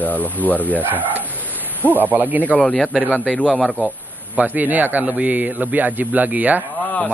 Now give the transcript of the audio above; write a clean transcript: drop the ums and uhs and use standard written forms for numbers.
Ya Allah, luar biasa. Apalagi ini kalau lihat dari lantai 2, Marco. Pasti ini akan lebih ajib lagi ya.